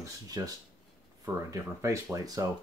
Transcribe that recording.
just for a different faceplate. So